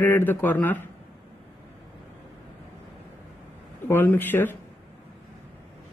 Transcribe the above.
At the corner, wall mixture.